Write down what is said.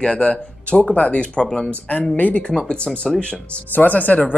Together, talk about these problems, and maybe come up with some solutions. So as I said, a